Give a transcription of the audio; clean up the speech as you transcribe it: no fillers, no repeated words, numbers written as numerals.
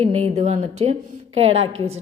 പിന്നെ ഇത് വന്നിട്ട് കേടാക്കി വെച്ചിട്ടുണ്ട്.